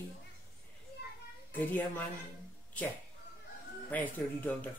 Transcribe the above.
Kediaman Czech, Maestro Didong.